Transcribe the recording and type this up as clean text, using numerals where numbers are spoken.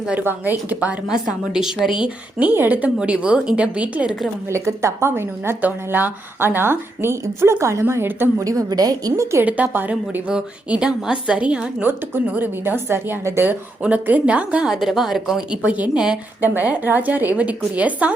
வருவாங்க. இங்கே பாருமா சாமுண்டீஸ்வரி, நீ எடுத்த முடிவு இந்த வீட்டில் இருக்கிறவங்களுக்கு தப்பாக வேணும்னா தோணலாம். ஆனால் நீ இவ்வளோ காலமாக எடுத்த முடிவை விட இன்னைக்கு எடுத்தா பாரு முடிவு இதாம்மா சரியா 100க்கு 100% சரியானது. உனக்கு நாங்கள் ஆதரவாக இருக்கோம். இப்போ என்ன, நம்ம ராஜா ரேவதிக்குரிய